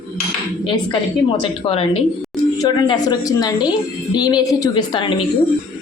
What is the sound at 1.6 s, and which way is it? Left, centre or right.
A woman's voice, left.